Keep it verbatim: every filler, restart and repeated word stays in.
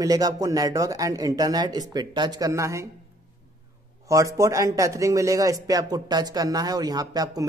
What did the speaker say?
मिलेगा आपको network and internet, इस पर टच करना है। Hotspot and tethering मिलेगा, इस पर आपको टच करना है और यहाँ पे आपको।